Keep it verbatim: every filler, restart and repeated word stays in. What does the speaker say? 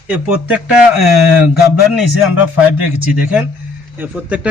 এ প্রত্যেকটা গাবলার নিচে আমরা পাইপ রেখেছি। দেখেন, প্রত্যেকটা।